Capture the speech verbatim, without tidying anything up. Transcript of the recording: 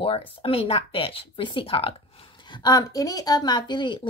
I mean, not Fetch, ReceiptHog. Um, any of my affiliate